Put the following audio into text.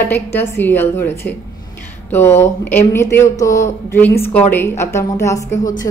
একটা সিরিয়াল ধরেছে। তো এমনিতেও তো ড্রিঙ্কস করে, আর তার মধ্যে আজকে হচ্ছে।